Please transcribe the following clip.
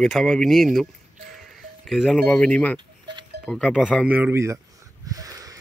Que estaba viniendo, que ya no va a venir más, porque ha pasado mejor vida.